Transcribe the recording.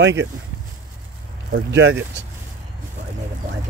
Blanket or jackets. You probably need a blanket.